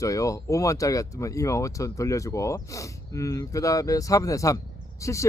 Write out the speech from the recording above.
줘요. 5만원짜리 같으면 25,000원 돌려주고, 그 다음에 4분의 3, 70.